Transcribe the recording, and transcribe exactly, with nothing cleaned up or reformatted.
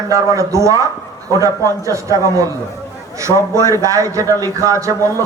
মানে দোয়া, ওটা পঞ্চাশ টাকা মূল্য। সব বইয়ের গায়ে যেটা লেখা আছে মূল্য।